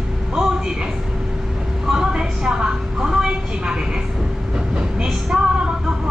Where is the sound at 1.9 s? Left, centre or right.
Centre.